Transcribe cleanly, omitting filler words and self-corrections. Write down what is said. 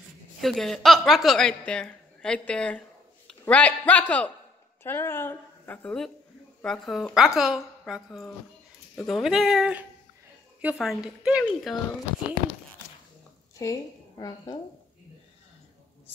He'll get it. Oh, Rocco right there. Right there. Right, Rocco. Turn around. Rocco, look. Rocco, Rocco, Rocco. Look over there. He'll find it. There we go. Yeah. Okay, Rocco.